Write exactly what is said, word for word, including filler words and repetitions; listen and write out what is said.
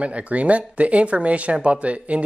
Agreement, the information about the